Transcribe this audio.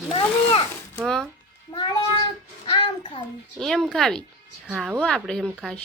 હા. મારે આમ ખાવી. એમ ખાવી? હા હો, આપણે એમ ખાશું.